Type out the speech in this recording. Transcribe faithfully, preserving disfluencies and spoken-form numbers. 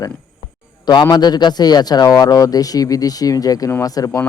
তো আমাদের কাছে এছাড়াও আরও দেশি বিদেশি যে কোনো মাছের পোনা।